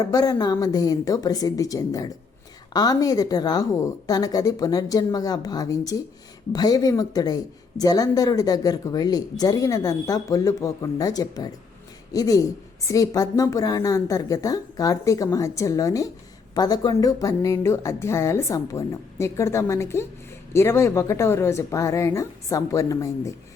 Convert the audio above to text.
బర్బర నామధేయంతో ప్రసిద్ధి చెందాడు. ఆ మీదట రాహువు తనకది పునర్జన్మగా భావించి భయవిముక్తుడై జలంధరుడి దగ్గరకు వెళ్ళి జరిగినదంతా పొల్లుపోకుండా చెప్పాడు. ఇది శ్రీ పద్మపురాణాంతర్గత కార్తీక మహత్యంలోని 11, 12 అధ్యాయాలు సంపూర్ణం. ఇక్కడితో మనకి 21వ రోజు పారాయణ సంపూర్ణమైంది.